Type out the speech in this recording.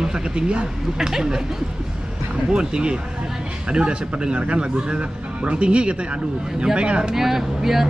Usah ketinggian. Aduh, ampun deh. Ampun tinggi. Tadi udah saya perdengarkan lagu saya kurang tinggi katanya. Aduh, nyampe nggak? Biar